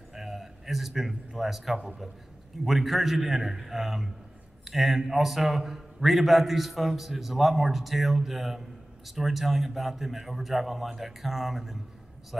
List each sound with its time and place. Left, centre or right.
0.1 s a man's voice: centre